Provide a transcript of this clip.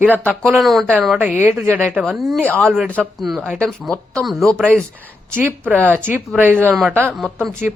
ఇలా తక్కువలోనే ఉంటాయి అనమాట. A to Z item అన్ని, all varieties of items మొత్తం లో price, cheap price అనమాట. మొత్తం చీప్.